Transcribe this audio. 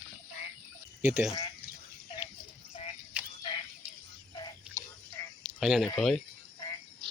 Gitu. Koi nane koi.